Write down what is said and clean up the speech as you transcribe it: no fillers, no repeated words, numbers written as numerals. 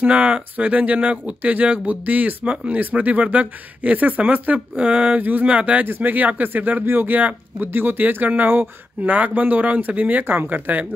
स्वेदनजनक, उत्तेजक, बुद्धि, स्मृतिवर्धक, ऐसे समस्त यूज़ में आता है, जिसमें कि आपके सिर दर्द भी हो गया, बुद्धि को तेज करना हो, नाक बंद हो रहा हो, उन सभी में ये काम करता है।